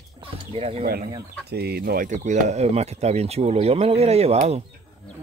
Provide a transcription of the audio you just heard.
Hubiera sido bueno, mañana. Sí, no, hay que cuidar, además que está bien chulo. Yo me lo hubiera llevado.